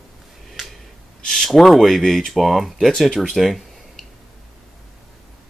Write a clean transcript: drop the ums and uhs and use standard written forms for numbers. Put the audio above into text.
Square wave H-bomb. That's interesting.